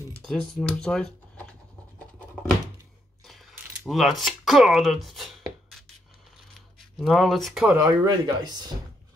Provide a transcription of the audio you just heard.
This another side. Let's cut it. Now let's cut it. Are you ready, guys?